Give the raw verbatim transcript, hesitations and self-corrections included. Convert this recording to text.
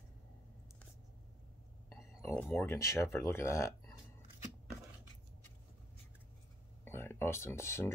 Oh, Morgan Shepherd, look at that. All right, Austin Cindric.